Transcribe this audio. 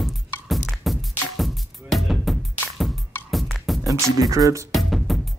MTV Cribs.